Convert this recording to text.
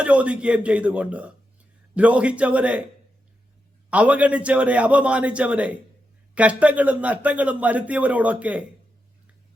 ചോദിക്കുകയും ചെയ്തുകൊണ്ട് ദ്രോഹിച്ചവരെ, അവഗണിച്ചവരെ, അപമാനിച്ചവരെ, കഷ്ടങ്ങളും നഷ്ടങ്ങളും വരുത്തിയവരോടൊക്കെ.